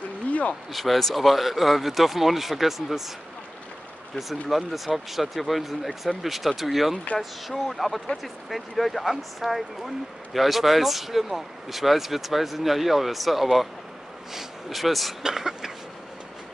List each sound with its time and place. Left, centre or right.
0.3 s a sound: left
0.7 s speech: centre
4.2 s speech: centre
15.2 s speech: centre